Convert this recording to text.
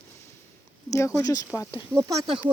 Я хочу спати. Лопата.